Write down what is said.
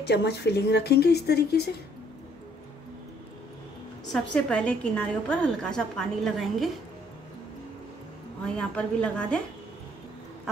चम्मच फिलिंग रखेंगे इस तरीके से। सबसे पहले किनारे पर हल्का सा पानी लगाएंगे और यहाँ पर भी लगा दें।